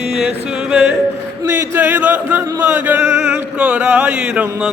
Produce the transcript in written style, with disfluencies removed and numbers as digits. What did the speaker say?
യേശുവേ, നീ ചെയ്ത നന്മകൾക്കൊരായിരം.